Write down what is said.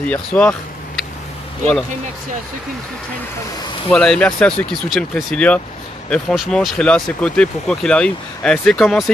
Hier soir. Voilà. Et après, merci à ceux qui me soutiennent quand même. Voilà, et merci à ceux qui soutiennent Priscilla. Et franchement, je serai là à ses côtés pour quoi qu'il arrive. Elle sait comment c'est.